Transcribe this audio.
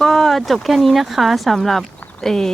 ก็จบแค่นี้นะคะสำหรับ